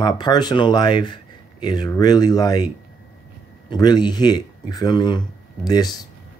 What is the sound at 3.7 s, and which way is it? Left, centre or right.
Speech, centre.